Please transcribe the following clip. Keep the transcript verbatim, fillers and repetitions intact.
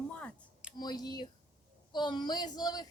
Мат моїх комизливих.